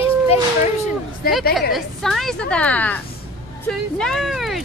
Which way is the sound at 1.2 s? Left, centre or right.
Left.